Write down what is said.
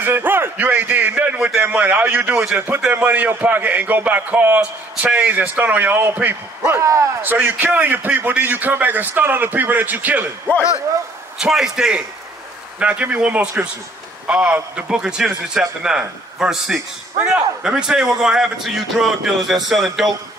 Right. You ain't did nothing with that money. All you do is just put that money in your pocket and go buy cars, chains, and stun on your own people. Right. So you killing your people, then you come back and stun on the people that you killing. Right. Twice dead. Now give me one more scripture. The book of Genesis chapter 9, verse 6. Bring it up. Let me tell you what's going to happen to you drug dealers that's selling dope.